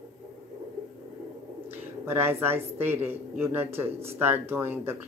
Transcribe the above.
But as I stated, you need to start doing the